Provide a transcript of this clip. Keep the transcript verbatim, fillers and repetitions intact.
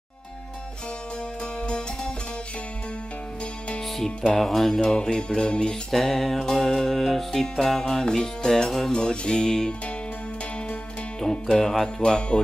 Si par un horrible mystère, si par un mystère maudit, ton cœur à toi, ô